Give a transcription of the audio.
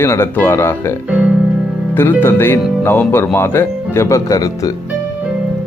நடத்துவாராக. திருத்தந்தையின் நவம்பர் மாத ஜெப கருத்து.